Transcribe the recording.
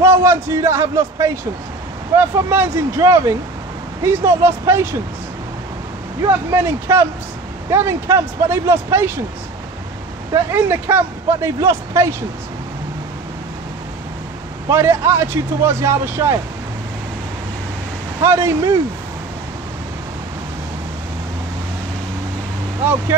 Woe unto you that have lost patience. But if a man's enduring, he's not lost patience. You have men in camps, they're in camps, but they've lost patience. They're in the camp, but they've lost patience. By their attitude towards Yahawashi. How they move. Okay.